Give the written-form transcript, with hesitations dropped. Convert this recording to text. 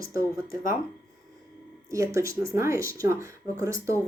Використовувати вам. Я точно знаю, що використовувати.